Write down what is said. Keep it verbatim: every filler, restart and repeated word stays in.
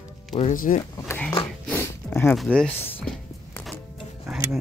Where is it? Okay. I have this. I haven't.